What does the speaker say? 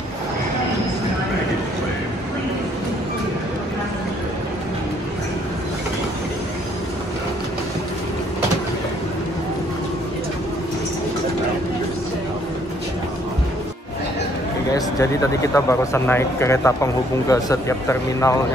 Oke guys, jadi tadi kita barusan naik kereta penghubung ke setiap terminalnya.